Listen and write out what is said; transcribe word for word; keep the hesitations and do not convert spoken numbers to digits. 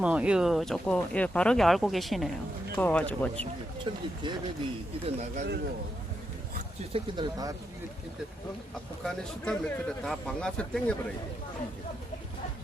뭐 이거 조금 예, 바르게 알고 계시네요. 그거 가지고 좀. 천지 개벽이 일어나가지고 확 지 새끼들 다 이렇게 어? 아프가니스탄 몇들에 다 방아쇠 땡겨버려야 돼. 이게.